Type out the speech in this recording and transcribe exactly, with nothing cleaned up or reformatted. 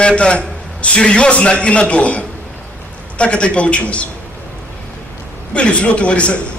Это серьезно и надолго. Так это и получилось. Были взлеты, Лариса.